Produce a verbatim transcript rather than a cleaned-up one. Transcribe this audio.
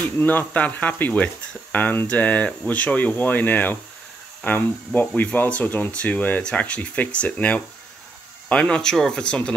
Not that happy with, and uh, we'll show you why now, and what we've also done to, uh, to actually fix it. Now, I'm not sure if it's something